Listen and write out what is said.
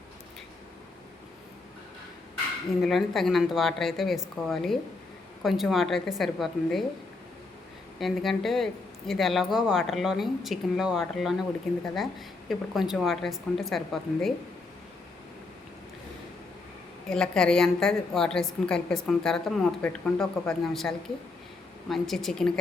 ఇందులోని తగినంత వాటర్ అయితే వేసుకోవాలి. కొంచెం వాటర్ అయితే సరిపోతుంది, ఎందుకంటే ఇది ఎలాగో వాటర్లోని చికెన్లో వాటర్లోనే ఉడికింది కదా. ఇప్పుడు కొంచెం వాటర్ వేసుకుంటే సరిపోతుంది. ఇలా కర్రీ అంతా వాటర్ వేసుకుని కలిపేసుకున్న తర్వాత మూత పెట్టుకుంటే ఒక 10 నిమిషాలకి మంచి చికెన్.